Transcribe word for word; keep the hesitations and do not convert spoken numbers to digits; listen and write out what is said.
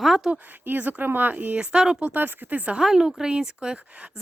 Багато, і, зокрема, і старополтавських, та й загальноукраїнських.